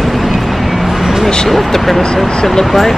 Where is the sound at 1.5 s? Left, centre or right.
Centre.